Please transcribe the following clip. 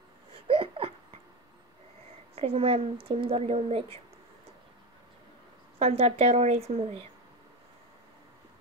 Cred că mai am timp doar de un meci. Counter-terorism e.